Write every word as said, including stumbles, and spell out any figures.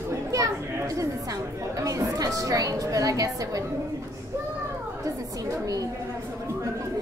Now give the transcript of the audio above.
Yeah, it doesn't sound, I mean, it's kind of strange, but I guess it would, it doesn't seem to me.